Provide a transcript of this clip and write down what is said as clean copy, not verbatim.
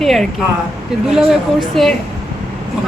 আর কি, যে দুলাভাই পড়ছে।